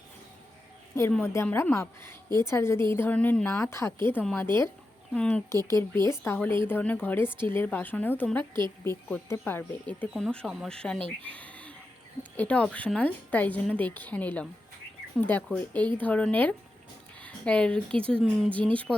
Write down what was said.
এর মধ্যে আমরা মাপ। এছাড়া যদি এই ধরনের না থাকে তোমাদের কেকের বেস, তাহলে এই ধরনের ঘরে স্টিলের বাসনেও তোমরা কেক বেক করতে পারবে, এতে কোনো সমস্যা নেই। এটা অপশনাল, তাই জন্য দেখিয়ে নিলাম। দেখো এই ধরনের কিছু জিনিসপত্র।